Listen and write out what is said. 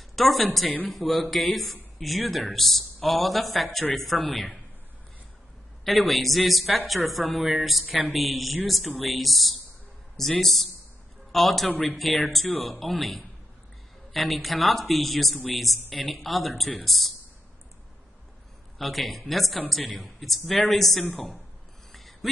Dorfan team will give users all the factory firmware. Anyway, these factory firmwares can be used with this auto repair tool only, and it cannot be used with any other tools. Okay, let's continue. It's very simple.